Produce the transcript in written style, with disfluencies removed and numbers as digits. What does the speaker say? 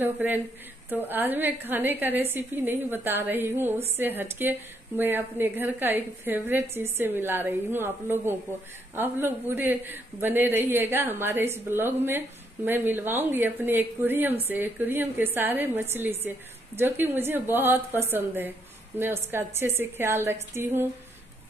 Hello friend, तो आज मैं खाने का रेसिपी नहीं बता रही हूँ, उससे हटके मैं अपने घर का एक फेवरेट चीज से मिला रही हूँ आप लोगों को। आप लोग पूरे बने रहिएगा हमारे इस ब्लॉग में। मैं मिलवाऊंगी अपने एक्वेरियम से, एक्वेरियम के सारे मछली से, जो कि मुझे बहुत पसंद है। मैं उसका अच्छे से ख्याल रखती हूँ।